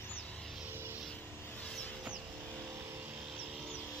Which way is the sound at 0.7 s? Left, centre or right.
Right.